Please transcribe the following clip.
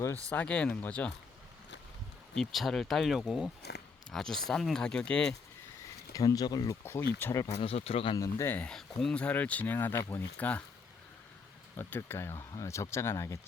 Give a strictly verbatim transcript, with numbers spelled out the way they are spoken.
이걸 싸게 해는 거죠. 입찰을 따려고 아주 싼 가격에 견적을 넣고 입찰을 받아서 들어갔는데 공사를 진행하다 보니까 어떨까요? 어, 적자가 나겠죠.